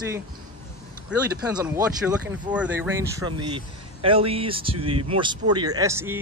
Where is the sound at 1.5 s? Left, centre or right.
Centre.